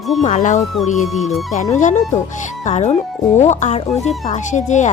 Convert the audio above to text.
মালাও পরিয়ে দিল। কেন জানো তো? কারণ ও আর ওই যে পাশে যে